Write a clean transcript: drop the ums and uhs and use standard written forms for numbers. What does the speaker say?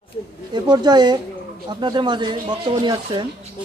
এ পর্যায়ে আপনাদের মাঝে বক্তব্য নিয়ে আসছেন।